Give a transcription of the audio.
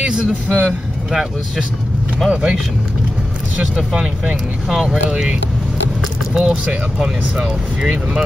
Reason for that was just motivation. It's just a funny thing. You can't really force it upon yourself. You're either